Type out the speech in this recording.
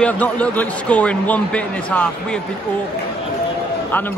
We have not looked like scoring one bit in this half. We have been awful. And